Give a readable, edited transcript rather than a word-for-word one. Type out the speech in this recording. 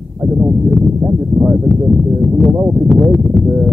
I don't know if you can describe it, but we are well situated.